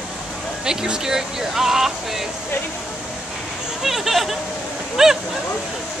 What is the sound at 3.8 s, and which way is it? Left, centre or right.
Speech, centre.